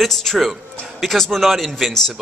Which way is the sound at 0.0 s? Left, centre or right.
Centre.